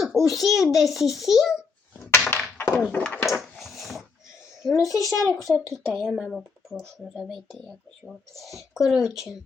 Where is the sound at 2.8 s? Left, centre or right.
Centre.